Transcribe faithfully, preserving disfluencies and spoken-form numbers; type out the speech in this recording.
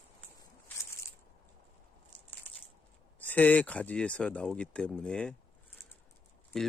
새 가지에서 나오기 때문에.